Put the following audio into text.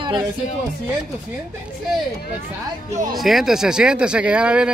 Pero ese es tu asiento, siéntense. Exacto. Siéntese, siéntese, que ya viene.